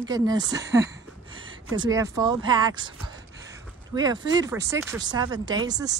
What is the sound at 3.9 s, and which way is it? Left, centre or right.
Speech, centre.